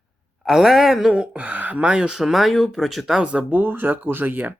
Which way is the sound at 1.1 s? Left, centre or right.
Right.